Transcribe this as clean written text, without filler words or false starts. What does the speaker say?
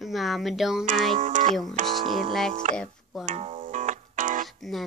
Mama don't like you, she likes F1.